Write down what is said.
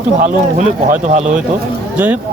একটু ভালো হলে হয়তো ভালো হতো। যাই হোক।